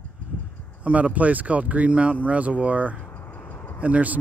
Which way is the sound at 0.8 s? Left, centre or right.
Right.